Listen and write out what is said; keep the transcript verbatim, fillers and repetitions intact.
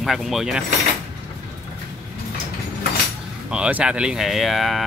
Hai quận mười nha anh em. Còn ở xa thì liên hệ.